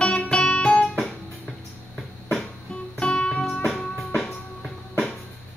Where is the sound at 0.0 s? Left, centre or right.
Centre.